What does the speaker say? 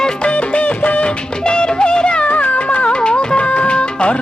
స్థితికి నిర్విరామముగా.